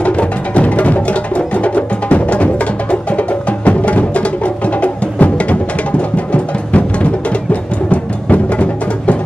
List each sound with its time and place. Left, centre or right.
0.0 s music: left